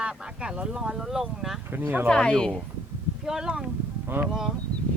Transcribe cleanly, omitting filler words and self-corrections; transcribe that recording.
อากาศร้อนๆแล้วลงนะ ก็นี่ร้อนอยู่ พี่โอ๊ตลอง เออ ลอง